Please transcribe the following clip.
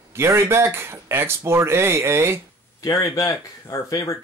Gary Beck, Export A, eh? Gary Beck, our favorite.